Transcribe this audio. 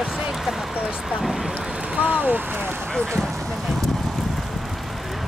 17. Kauheata, kuinka menee.